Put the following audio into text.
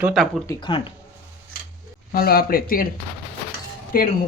જોતા પૂરતી ખાંડ. હાલો, આપણે તેલ.